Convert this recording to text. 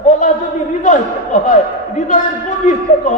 বলা যদি হৃদয় থেকে হয়, হৃদয়ের গভীর থেকে।